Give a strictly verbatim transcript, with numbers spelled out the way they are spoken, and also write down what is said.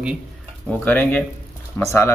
वो करेंगे। मसाला।